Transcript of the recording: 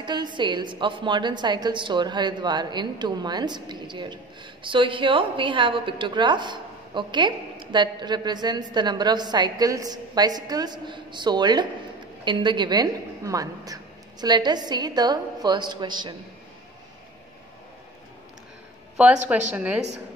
Bicycle sales of Modern Cycle Store Haridwar in 2 months period. So here we have a pictograph, okay, that represents the number of bicycles sold in the given month. So let us see the first question. First question is,